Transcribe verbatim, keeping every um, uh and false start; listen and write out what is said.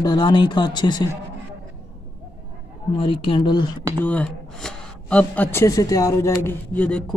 डला नहीं था अच्छे से। हमारी कैंडल जो है अब अच्छे से तैयार हो जाएगी। ये देखो।